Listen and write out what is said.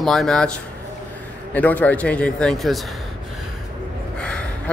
My match and don't try to change anything because